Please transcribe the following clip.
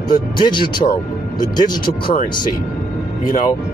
The digital currency, you know.